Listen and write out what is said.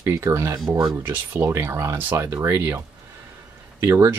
Speaker and that board were just floating around inside the radio. The original